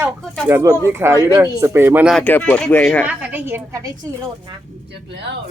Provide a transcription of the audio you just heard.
ยานวดมีขายอยู่เด้อสเปรย์มาหน้าแก้ปวดเมื่อยฮะ มาก็ได้เห็นก็ได้ซื้อโลดนะ จักแล้ว